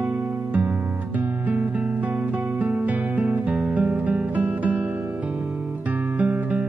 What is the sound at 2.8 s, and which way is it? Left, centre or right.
Music, right.